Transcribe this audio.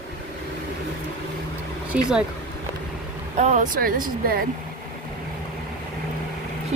She's like, oh, sorry, this is bad.